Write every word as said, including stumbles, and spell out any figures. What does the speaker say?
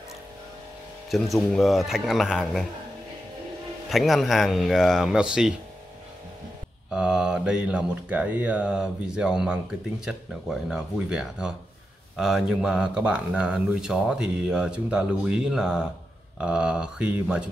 Chân dung uh, Thánh ăn hàng này, Thánh ăn hàng uh, Messi. À, đây là một cái video mang cái tính chất là gọi là vui vẻ thôi. À, nhưng mà các bạn nuôi chó thì chúng ta lưu ý là à, khi mà chúng